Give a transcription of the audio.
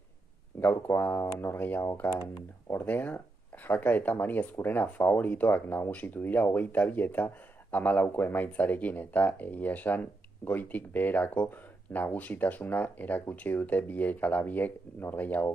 Gaurkoa norgehiagokan ordea, Jaka eta Mariezkurrena faboritoak nagusitu dira 22-14ko emaitzarekin, eta egia esan goitik beherako nagusitasuna erakutsi dute biek ala biek norgehiagoka.